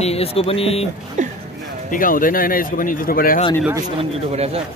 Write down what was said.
यसको पनि टिका हुँदैन होइन, यसको पनि जुठो परेको छ अनि लोकेशको पनि जुठो परेको छ।